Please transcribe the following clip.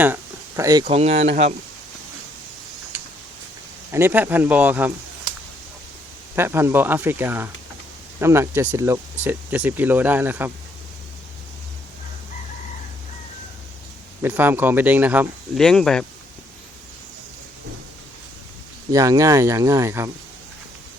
พระเอกของงานนะครับ อันนี้แพะพันบอครับ แพะพันบอแอฟริกา น้ำหนัก 70โล70กิโลได้แล้วครับ เป็นฟาร์มของเบเดงนะครับ เลี้ยงแบบ อย่างง่ายอย่างง่ายครับ